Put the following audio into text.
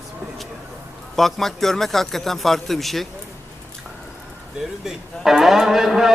Bakmak, görmek hakikaten farklı bir şey.